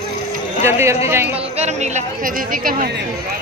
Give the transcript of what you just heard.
जल्दी जल्दी जाएंगे। गर्मी लगता है दीदी कहाँ।